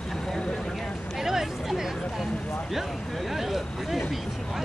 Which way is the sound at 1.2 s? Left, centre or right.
Centre.